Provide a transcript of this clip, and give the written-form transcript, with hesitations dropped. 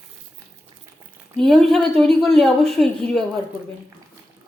নিরামিষভাবে তৈরি করলে অবশ্যই ঘি ব্যবহার করবেন।